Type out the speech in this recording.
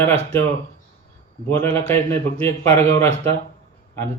रस्त्यावर बोलायला काहीच नाही, फक्त एक पारगाव रस्ता आणि.